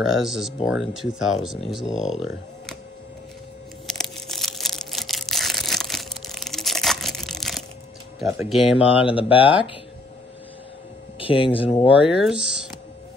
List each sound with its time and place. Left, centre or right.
0.0 s speech: centre
3.8 s crushing: centre
8.5 s speech: centre
9.1 s speech: left
11.1 s speech: left
11.9 s speech: centre